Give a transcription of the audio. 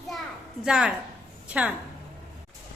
जाळ. छान.